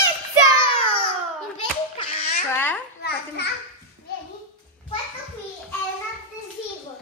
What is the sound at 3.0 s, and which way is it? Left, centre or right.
Speech, left.